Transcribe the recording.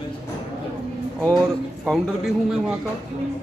और फाउंडर भी हूँ मैं वहाँ का।